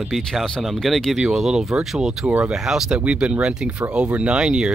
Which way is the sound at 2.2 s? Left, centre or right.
Right.